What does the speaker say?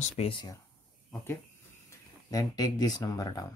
Space here. Okay, then take this number down.